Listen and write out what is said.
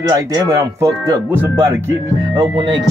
Like, damn it, I'm fucked up. What's about to get me up when they